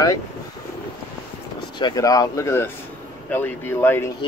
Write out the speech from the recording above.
Right, let's check it out. Look at this LED lighting.